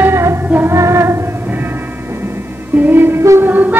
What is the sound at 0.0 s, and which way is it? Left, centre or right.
Music, right.